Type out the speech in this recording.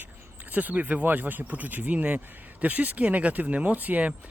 Chcę sobie wywołać właśnie poczucie winy, te wszystkie negatywne emocje.